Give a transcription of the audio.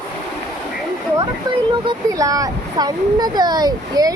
ನಿಮ್ಗೆ ತೋರುತ್ತೋ ಇಲ್ಲೋ ಗೊತ್ತಿಲ್ಲ, ಸಣ್ಣದ.